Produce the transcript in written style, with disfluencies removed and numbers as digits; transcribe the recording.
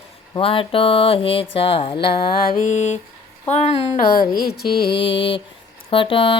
वाट हे चालावी पंढरीची. खट.